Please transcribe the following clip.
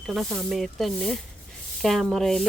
സമയത്ത് തന്നെ ക്യാമറയിൽ.